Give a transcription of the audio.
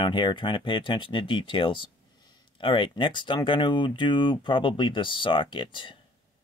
Here, trying to pay attention to details. All right, next I'm going to do probably the socket.